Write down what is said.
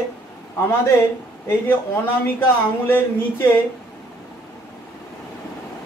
আমাদের এই যে অনামিকা আঙুলের নিচে।